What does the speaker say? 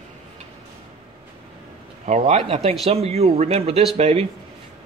All right, and I think some of you will remember this baby.